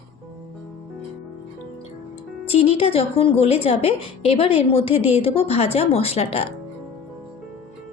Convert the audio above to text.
চিনিটা যখন গলে যাবে এবার এর মধ্যে দিয়ে দেবো ভাজা মশলাটা।